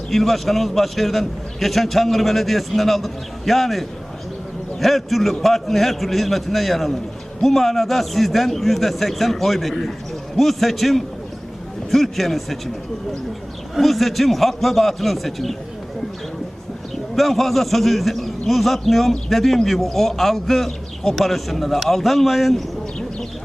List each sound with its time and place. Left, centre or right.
0.1 s a man's voice: centre
17.2 s a man's voice: centre